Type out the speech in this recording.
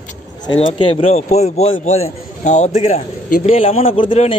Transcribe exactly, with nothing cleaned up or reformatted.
சரி okay bro, போதும் போதும் போதும், நான் ஒத்துக்கிறேன். இப்படியே லெமனை கொடுத்துட்டு.